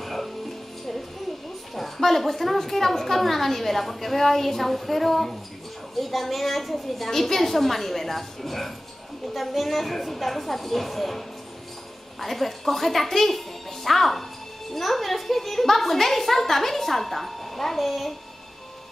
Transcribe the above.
Pero es que me gusta. Vale, pues tenemos que ir a buscar una manivela, porque veo ahí ese agujero. Y también necesitamos. Y pienso en manivelas. Y también necesitamos a Trice. Vale, pues cógete a Trice, pesado. No, pero es que tiene Va, pues ven y salta, ven y salta. Vale.